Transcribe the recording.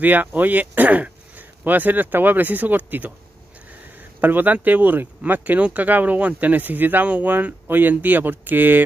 Días. Oye, voy a hacer esta weá preciso cortito. Para el votante de Bullrich, más que nunca, cabro, weón, te necesitamos, weón, hoy en día, porque